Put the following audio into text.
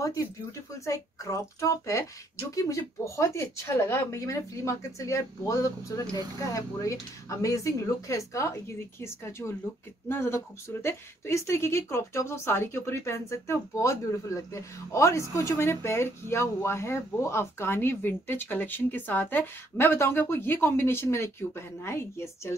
बहुत ही ब्यूटीफुल सा एक क्रॉप टॉप है जो कि मुझे बहुत ही अच्छा लगा। ये मैंने फ्ली मार्केट से लिया है, बहुत ज़्यादा खूबसूरत नेट का है पूरा, ये अमेजिंग लुक है इसका। ये देखिए इसका जो लुक कितना ज़्यादा खूबसूरत है। तो इस तरीके के क्रॉप टॉप्स आप साड़ी के ऊपर भी पहन सकते हो, बहुत ब्यूटीफुल लगते हैं। और इसको जो मैंने पेयर किया हुआ है वो अफगानी विंटेज कलेक्शन के साथ है। मैं बताऊंगी आपको ये कॉम्बिनेशन मैंने क्यों पहना है। यस, चल।